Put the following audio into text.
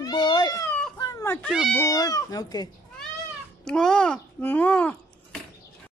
Boy. Hi, mature boy. Okay. Oh, oh.